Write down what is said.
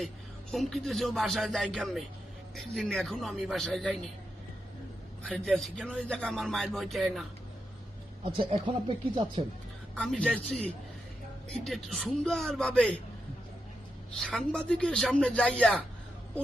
হুমকি দিয়েছে, ও বাসায় যাই কেমনে? এই জন্য এখনো আমি বাসায় যাইনি, বাড়িতে আছি। কেন এই জায়গা আমার মায়ের ভয় চায় না। আচ্ছা, এখন আপনি কি চাচ্ছেন? আমি চাইছি এটা একটু সুন্দরভাবে সাংবাদিকের সামনে যাইয়া।